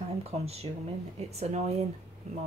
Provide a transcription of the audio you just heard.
Time consuming. It's annoying more.